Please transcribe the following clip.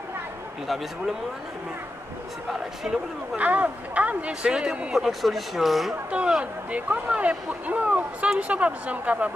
M ta bezwen pwoblèm mwen ale, men se pa avèk fi non pwoblèm mwen pral regle. Ale cheri. Se rete pou kont mwen ki solisyon an wi. Tande, kòman e pou, non, solisyon pap janm kapab.